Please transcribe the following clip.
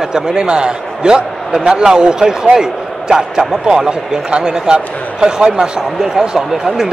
อาจจะไม่ได้มาเยอะดังนั้นเราค่อยๆจัดจากเมื่อก่อนเรา6 เดือนครั้งเลยนะครับ ค่อยๆมา 3 เดือนครั้ง 2 เดือนครั้ง1